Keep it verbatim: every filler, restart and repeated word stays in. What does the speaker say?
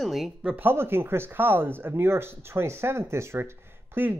Recently, Republican Chris Collins of New York's twenty-seventh District pleaded